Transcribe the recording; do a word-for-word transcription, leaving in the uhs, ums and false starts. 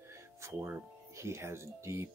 For he has deep